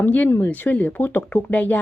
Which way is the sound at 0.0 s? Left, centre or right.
Left.